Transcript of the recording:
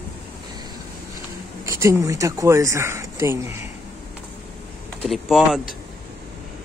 Aqui tem muita coisa. Tem tripod.